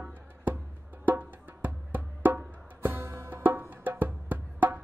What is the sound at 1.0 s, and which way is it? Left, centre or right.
Music, right.